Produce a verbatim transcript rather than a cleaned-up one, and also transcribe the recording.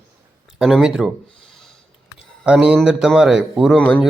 અને મિત્રો, આની અંદર તમારે પૂર્વ મંજૂરી.